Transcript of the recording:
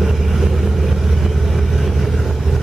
(no speech)